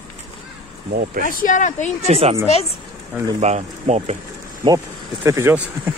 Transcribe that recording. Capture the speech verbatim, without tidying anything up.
Mope. Așa arată, Ce înseamnă? Vezi? În limba mope. Mop? Este pe jos?